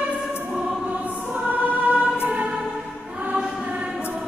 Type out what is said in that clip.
Błogosławię.